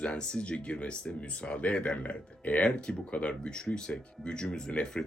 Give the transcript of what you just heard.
Düzensizce girmesine müsaade edenlerdi. Eğer ki bu kadar güçlüysek gücümüzü nefret